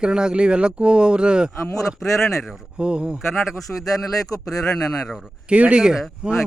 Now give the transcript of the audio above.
ಆಗಲಿ ಇವೆಲ್ಲಕ್ಕೂ ಅವ್ರ ಮೂಲ ಪ್ರೇರಣೆ ರೀ ಅವರು. ಕರ್ನಾಟಕ ವಿಶ್ವವಿದ್ಯಾನಿಲಯಕ್ಕೂ ಪ್ರೇರಣೆ ರೀ ಅವರು. KUDಗೆ.